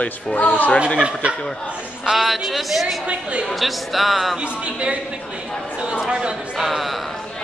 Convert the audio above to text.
Place for you? Is there anything in particular? Just very quickly. You speak very quickly, so it's hard to understand.